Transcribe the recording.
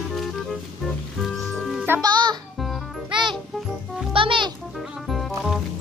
Sapa oh? Me. Pa me.